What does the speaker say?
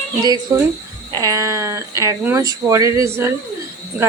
দেখুন, এক মাস পরের রেজাল্ট।